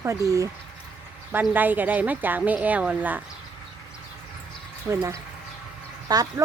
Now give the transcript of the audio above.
พอดี บันไดก็ได้มาจากแม่แอวนั่นละ เพิ่นนะ ตัด